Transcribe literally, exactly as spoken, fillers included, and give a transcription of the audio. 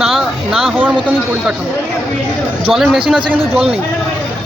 না না হওয়ার মতনই পরিকাঠামো। জলের মেশিন আছে, কিন্তু জল নেই।